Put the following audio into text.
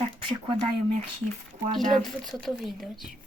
Tak przekładają, jak się je wkłada. I ledwo co to widać.